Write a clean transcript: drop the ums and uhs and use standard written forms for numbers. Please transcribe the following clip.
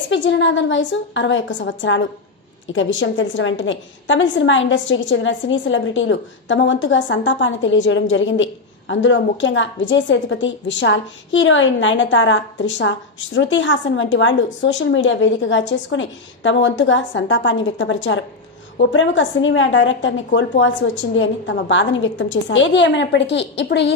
SP జననాథన్ వయసు 61 సంవత్సరాలు. ఇక విషయం తెలిసిన వెంటనే తమిళ సినిమా ఇండస్ట్రీకి చెందిన సినీ సెలబ్రిటీలు తమ వంతుగా సంతాపాన్ని తెలియజేయడం జరిగింది. అందులో ముఖ్యంగా విజయ్ సేతుపతి, విశాల్, హీరోయిన్ నయనతార, త్రిష, శృతి హాసన్ వంటి వాళ్లు సోషల్ మీడియా వేదికగా చేసుకుని తమ వంతుగా సంతాపాన్ని వ్యక్తపరిచారు. ఓ ప్రముఖ సినిమా డైరెక్టర్ని కోల్పోవాల్సి వచ్చింది అని తమ బాధని వ్యక్తం చేశారు. ఏది ఏమైనప్పటికీ ఇప్పుడు ఈ